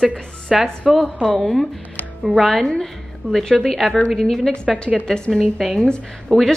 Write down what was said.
Successful home run literally ever. We didn't even expect to get this many things, but we just